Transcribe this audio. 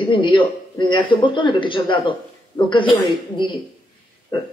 Quindi io ringrazio Bortone perché ci ha dato l'occasione di